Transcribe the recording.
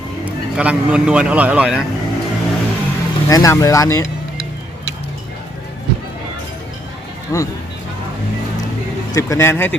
กำลังนวลๆอร่อยอร่อยนะ แนะนำเลยร้านนี้ 10 คะแนนให้